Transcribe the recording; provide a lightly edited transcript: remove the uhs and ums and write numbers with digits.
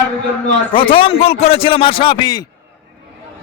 প্রথম গোল করেছিল মাশরাফি।